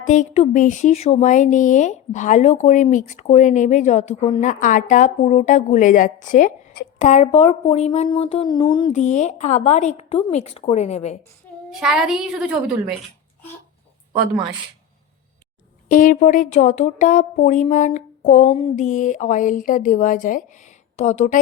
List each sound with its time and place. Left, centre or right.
0.0 s speech: left
9.0 s speech: left
11.7 s a woman's voice: centre
15.9 s speech: left